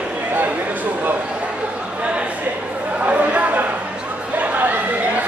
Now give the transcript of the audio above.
Dai, vieni su, va.